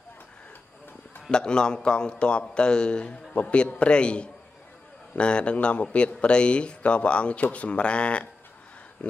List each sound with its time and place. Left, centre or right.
1.3 s a man's voice: centre